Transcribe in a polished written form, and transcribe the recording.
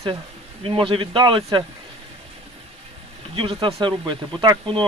Він може віддалитися. Тоді вже це все робити. Бо так воно.